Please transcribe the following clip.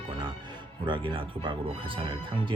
거나 오락이나 도박으로 가산을.